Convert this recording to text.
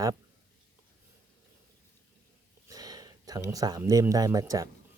บ ทั้ง3เล่มได้มาจาก